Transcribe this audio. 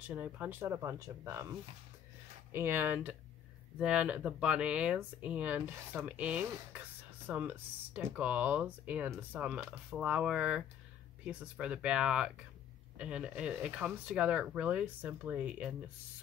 And I punched out a bunch of them. And then the bunnies and some inks, some stickles, and some flower pieces for the back. And it comes together really simply and